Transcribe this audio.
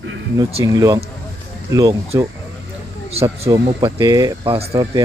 Nu Ching luang chu sapchuam upate, pastorte.